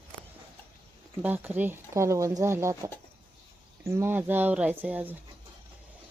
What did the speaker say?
भाकरी कालवण झालं, आता माझं आवरायचं आहे अजून.